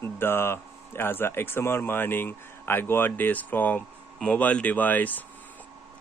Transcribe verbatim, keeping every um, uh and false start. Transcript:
The as a X M R mining. I got this from mobile device.